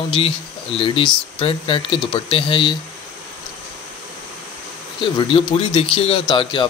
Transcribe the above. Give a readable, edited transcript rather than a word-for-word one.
जी ladies print net के दुपट्टे हैं ये वीडियो पूरी देखिएगा ताकि।